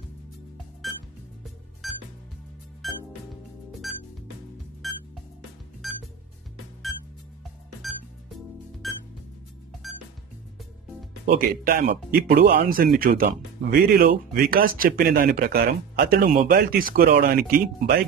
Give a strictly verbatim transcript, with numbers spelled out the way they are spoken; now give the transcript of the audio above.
Okay, time up. ఇప్పుడు answer ని చూద్దాం. వీరిలో వికాస్ చెప్పిన దాని ప్రకారం అతడు మొబైల్ తీసుకురావడానికి బైక్.